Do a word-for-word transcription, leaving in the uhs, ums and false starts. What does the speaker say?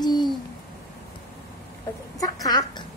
Is that cock?